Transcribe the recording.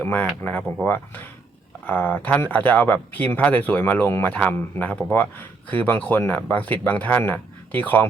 มากนะครับผมเพราะว่า ท่านอาจจะเอาแบบพิมพ์ผ้าสวยๆมาลงมาทำนะครับผมเพราะว่าคือบางคนอ่ะบางศิษย์บางท่านอ่ะที่คล้อง